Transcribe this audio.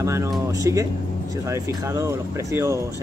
Mano sigue, si os habéis fijado, los precios.